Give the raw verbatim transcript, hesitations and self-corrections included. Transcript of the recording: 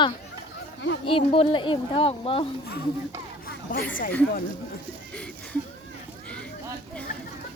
อิ่มบุญและอิ่มท้องบ่ บ้าใส่ก่อน.